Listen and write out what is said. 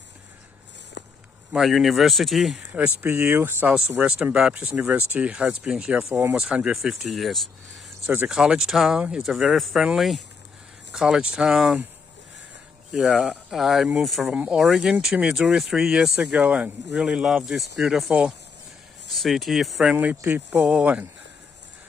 My university, SBU, Southwestern Baptist University, has been here for almost 150 years. So it's a college town. It's a very friendly college town. Yeah, I moved from Oregon to Missouri 3 years ago and really love this beautiful city, friendly people, and